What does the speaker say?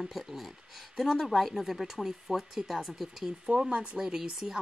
Armpit length. Then on the right, November 24th, 2015, 4 months later, you see how